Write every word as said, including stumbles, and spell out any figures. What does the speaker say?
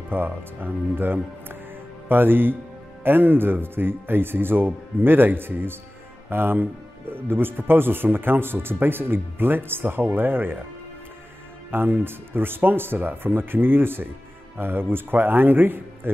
Part. And um, by the end of the eighties or mid eighties, um, there was proposals from the council to basically blitz the whole area. And the response to that from the community uh, was quite angry.